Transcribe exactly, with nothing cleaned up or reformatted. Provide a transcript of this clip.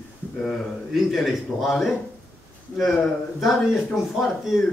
uh, intelectuale, uh, dar este un foarte